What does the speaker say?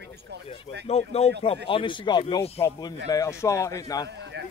No problem. Honest to God, no problems, mate. I'll sort it now.